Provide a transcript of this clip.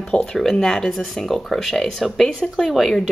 Pull through, and that is a single crochet. So basically what you're